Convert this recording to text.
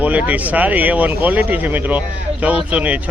Quality સારી, A1 quality છે મિત્રો. 1400.